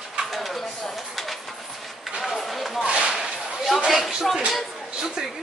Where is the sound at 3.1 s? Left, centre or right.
Centre.